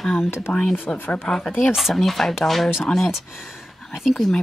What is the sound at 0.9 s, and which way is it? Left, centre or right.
Speech, left.